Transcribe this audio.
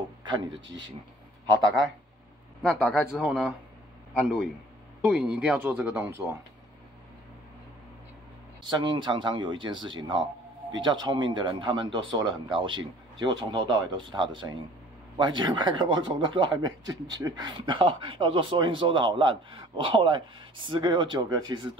看你的机型。好，打开。那打开之后呢，按录影，录影一定要做这个动作。声音常常有一件事情哈，比较聪明的人他们都收得很高兴，结果从头到尾都是他的声音，外接麦克风从头都还没进去，然后他说收音收得好烂，我后来10个有9个其实。